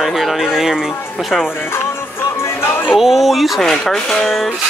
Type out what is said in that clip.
Right here, don't even hear me. What's wrong with her? Oh, you saying curse words?